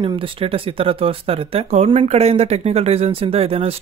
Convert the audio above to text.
ನಿಮ್ದು ಸ್ಟೇಟಸ್ ಈ ತರ ತೋರಿಸ್ತಾ ಇರುತ್ತೆ. ಗೌರ್ಮೆಂಟ್ ಕಡೆಯಿಂದ ಟೆಕ್ನಿಕಲ್ ರೀಸನ್ಸ್ ಇಂದ ಇದೇನೋ.